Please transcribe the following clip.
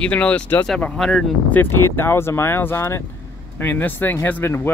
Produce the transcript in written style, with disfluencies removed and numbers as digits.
Even though this does have 158,000 miles on it, I mean, this thing has been